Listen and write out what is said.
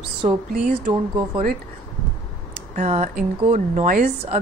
So please don't go for it. इनको noise.